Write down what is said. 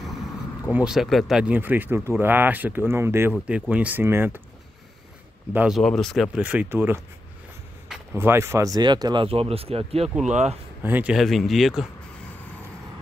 Como o secretário de Infraestrutura acha que eu não devo ter conhecimento das obras que a prefeitura vai fazer, aquelas obras que aqui e acolá a gente reivindica.